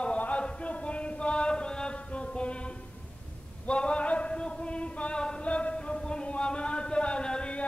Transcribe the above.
ووعدتكم فأخلفتكم وما كان لي.